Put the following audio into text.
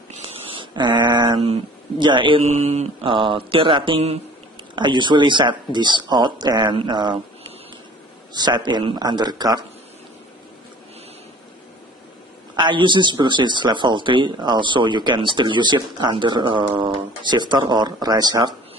And yeah, in tier rating, I usually set this out and set in underguard. I use this because it's level 3, also you can still use it under Shifter or Rise Heart.